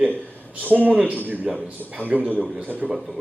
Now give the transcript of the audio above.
소문을 주기 위함이었어요. 방금 전에 우리가 살펴봤던.